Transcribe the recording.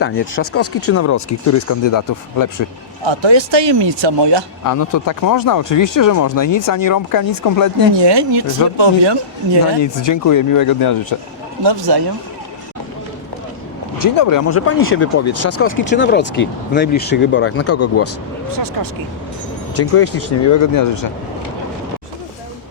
Pytanie, Trzaskowski czy Nawrocki? Który z kandydatów lepszy? A to jest tajemnica moja. A no to tak można, oczywiście, że można. I nic, ani rąbka, nic kompletnie? Nie, nic nie powiem. Nie. No nic, dziękuję, miłego dnia życzę. Nawzajem. Dzień dobry, a może pani się wypowie, Trzaskowski czy Nawrocki w najbliższych wyborach? Na kogo głos? Trzaskowski. Dziękuję ślicznie, miłego dnia życzę.